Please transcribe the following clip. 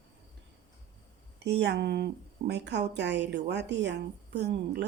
ที่ยังไม่เข้าใจหรือว่าที่ยังเพิ่งเริ่ม